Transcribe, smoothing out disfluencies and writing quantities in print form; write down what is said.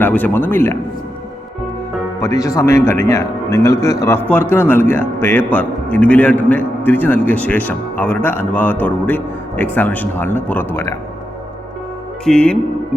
ആവശ്യമൊന്നുമില്ല. പരീക്ഷ സമയം കഴിഞ്ഞാൽ നിങ്ങൾക്ക് റഫ് വർക്കിന് നൽകിയ പേപ്പർ ഇൻവിജിലേറ്ററിന് തിരിച്ചു നൽകിയ ശേഷം അവരുടെ അനുവാദത്തോടുകൂടി എക്സാമിനേഷൻ ഹാളിന് പുറത്തു വരാം. കീം.